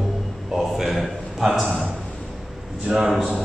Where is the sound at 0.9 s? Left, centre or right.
Centre.